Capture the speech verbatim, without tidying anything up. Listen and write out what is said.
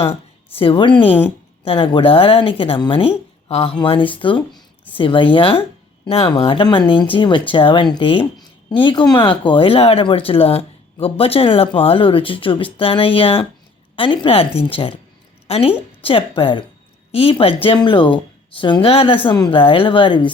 శివుణ్ణి తన గుడారానికి రమ్మని ఆహ్వానిస్తూ, శివయ్య, నా మాట మన్నించి వచ్చావంటే నీకు మా కోయిల ఆడపడుచుల గుబ్బచనుల పాలు రుచి చూపిస్తానయ్యా అని ప్రార్థించాడు అని చెప్పాడు. ఈ పద్యంలో శృంగారసం రాయలవారి.